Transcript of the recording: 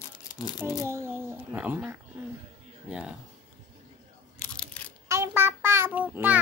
Iya. Maem. Ya. Ayo Papa buka.